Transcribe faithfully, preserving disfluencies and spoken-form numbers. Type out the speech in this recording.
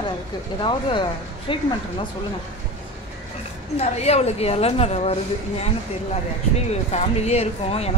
இருக்குது. ஏதாவது ட்ரீட்மெண்ட் இருந்தால் சொல்லுங்கள். நிறைய அவளுக்கு இளநரை வருது, ஏன்னு தெரியல. அது ஆக்சுவலி ஃபேமிலிலே இருக்கும். எனக்கு.